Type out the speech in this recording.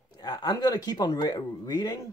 I'm gonna keep on reading.